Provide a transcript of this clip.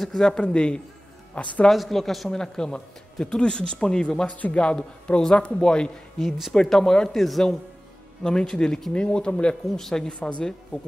Quiser aprender as frases que enlouquecem o homem na cama, ter tudo isso disponível, mastigado, para usar com o boy e despertar o maior tesão na mente dele que nenhuma outra mulher consegue fazer ou